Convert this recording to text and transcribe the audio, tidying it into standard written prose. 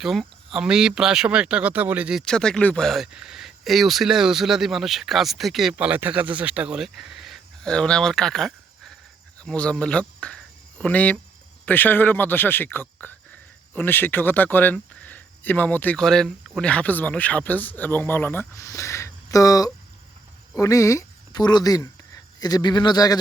আমি প্রায় সময় একটা কথা বলি যে ইচ্ছা থাকলে উপায় হয়। এই উসিলায় উসিলাদি মানুষের কাছ থেকে পালায় থাকার যে চেষ্টা করে। উনি আমার কাকা মোজাম্মেল হক, উনি পেশায় হলো মাদ্রাসা শিক্ষক। উনি শিক্ষকতা করেন, ইমামতি করেন, উনি হাফেজ মানুষ, হাফেজ এবং মাওলানা। তো উনি পুরো দিন এই যে বিভিন্ন জায়গায়।